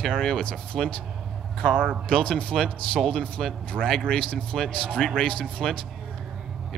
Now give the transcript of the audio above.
Ontario. It's a Flint car, built in Flint, sold in Flint, drag raced in Flint, street raced in Flint.